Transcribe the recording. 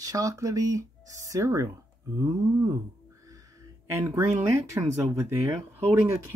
Chocolatey cereal. Ooh. And Green Lantern's over there holding a